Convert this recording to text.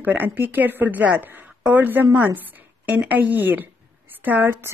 And be careful that all the months in a year start.